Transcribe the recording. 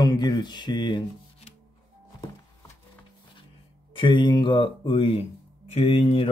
이영길 시인. 죄인과 의인. 죄인이라.